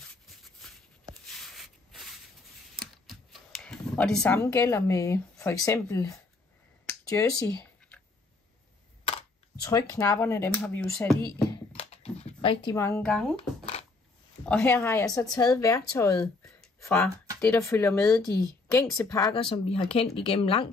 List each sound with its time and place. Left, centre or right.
1.2 s rub: centre
2.7 s computer keyboard: centre
9.6 s a woman's voice: centre
11.5 s a sound: left; by 13.2 s centre
14.5 s a woman's voice: centre; by 20.7 s left